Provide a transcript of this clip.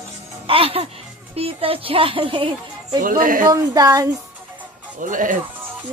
Pita challenge with Ulit. Boom Boom dance. Ulit.